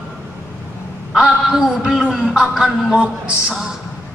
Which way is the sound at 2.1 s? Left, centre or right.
Centre.